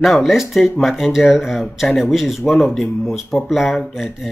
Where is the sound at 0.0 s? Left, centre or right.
Centre.